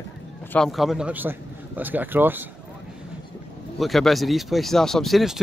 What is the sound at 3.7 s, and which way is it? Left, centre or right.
Speech, centre.